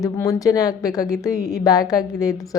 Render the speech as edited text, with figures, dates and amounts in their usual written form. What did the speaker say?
ಇದು ಮುಂಚೆನೇ ಹಾಕಬೇಕಾಗಿತ್ತು, ಈ ಬ್ಯಾಕ್ ಆಗಿದೆ ಇದು.